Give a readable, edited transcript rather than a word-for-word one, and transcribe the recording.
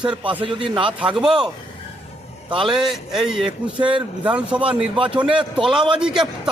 পাশে যদি না থাকবো তাহলে এই 21-এর বিধানসভা নির্বাচনে তলাবাজিকে।